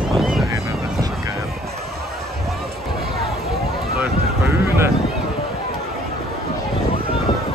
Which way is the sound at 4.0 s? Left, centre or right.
Centre.